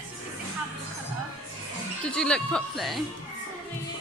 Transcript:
Did you look properly?